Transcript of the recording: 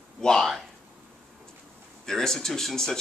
Why? There are institutions such